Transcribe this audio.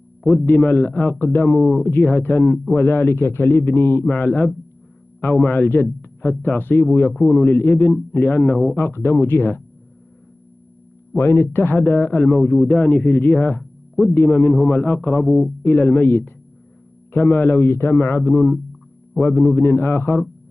قدم الأقدم جهة، وذلك كالابن مع الأب أو مع الجد، فالتعصيب يكون للابن لأنه أقدم جهة. وإن اتحد الموجودان في الجهة قدم منهما الأقرب إلى الميت، كما لو اجتمع ابن وابن ابن آخر.